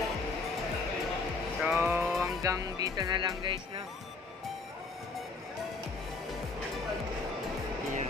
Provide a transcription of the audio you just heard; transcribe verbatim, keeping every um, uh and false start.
So hanggang dito na lang guys, no. Ayan.